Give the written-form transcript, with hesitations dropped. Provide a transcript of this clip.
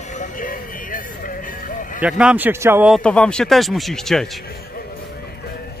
Jak nam się chciało, to wam się też musi chcieć.